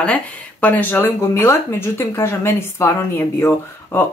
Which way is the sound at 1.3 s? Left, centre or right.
Left.